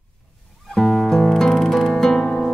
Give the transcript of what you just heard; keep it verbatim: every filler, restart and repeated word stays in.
(no speech)